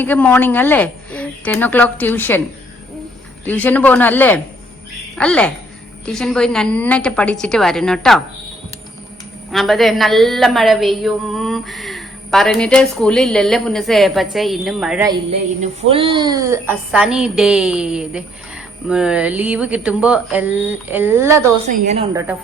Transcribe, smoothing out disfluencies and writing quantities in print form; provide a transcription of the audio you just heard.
Morning അല്ലേ? 10 o'clock tuition. ട്യൂഷന് പോകണം അല്ലേ? അല്ലേ? ട്യൂഷൻ പോയി നന്നായിട്ട് പഠിച്ചിട്ട് വരണം കേട്ടോ. അപ്പൊ അതെ, നല്ല മഴ പെയ്യും പറഞ്ഞിട്ട് സ്കൂളില്ലല്ലേ പുന്നസേ. പക്ഷേ ഇന്ന് മഴ ഇല്ല, ഇന്ന് ഫുൾ സനി ഡേ. ലീവ് കിട്ടുമ്പോ എല്ലാ ദിവസവും ഇങ്ങനെ ഉണ്ട് കേട്ടോ.